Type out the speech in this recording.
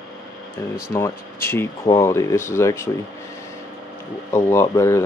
And it's not cheap quality. This is actually a lot better.